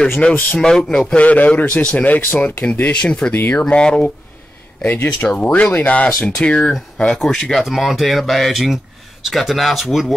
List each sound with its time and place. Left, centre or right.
0.0 s speech: centre
1.1 s a man's voice: left
4.8 s a man's voice: left; by 10.1 s centre